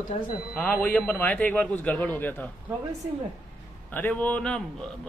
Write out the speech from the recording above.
होता है सर। हाँ वही हम बनवाए थे एक बार, कुछ गड़बड़ हो गया था। प्रोग्रेसिव में। अरे वो ना।